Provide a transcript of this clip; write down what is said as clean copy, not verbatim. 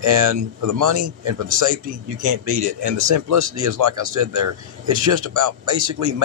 And for the money and for the safety, you can't beat it. And the simplicity is, like I said there, it's just about basically